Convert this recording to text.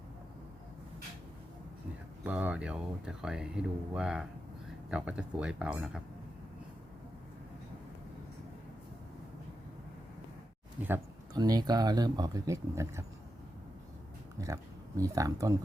นี่ครับก็เดี๋ยวจะคอยให้ดูว่า ดอกก็จะสวยเปล่านะครับ นี่ครับต้นนี้ก็เริ่มออกเล็กๆเหมือนกันครับ นี่ครับมี3ต้น